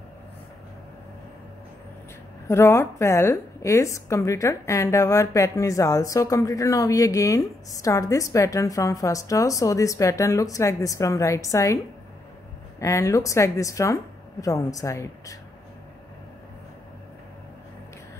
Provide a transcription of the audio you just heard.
Row 12 is completed and our pattern is also completed. Now we again start this pattern from first row. So this pattern looks like this from right side and looks like this from wrong side.